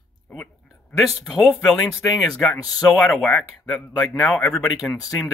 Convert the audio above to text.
This whole fillings thing has gotten so out of whack that like now everybody can seem to